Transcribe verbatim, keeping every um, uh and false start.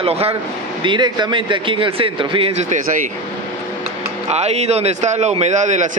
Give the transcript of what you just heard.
Alojar directamente aquí en el centro, fíjense ustedes ahí. Ahí donde está la humedad de la